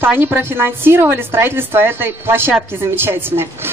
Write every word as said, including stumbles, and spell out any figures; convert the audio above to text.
Они профинансировали строительство этой площадки замечательной.